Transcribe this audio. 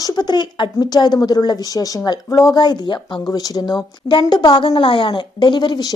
ആശുപത്രിയിൽ അഡ്മിറ്റായത് മുതലുള്ള വിശേഷങ്ങൾ വ്ളോഗായി ദിയ പങ്കുവച്ചിരുന്നു. രണ്ട് ഭാഗങ്ങളായാണ് ഡെലിവറി.